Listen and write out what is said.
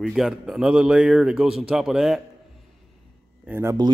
We got another layer that goes on top of that. And I believe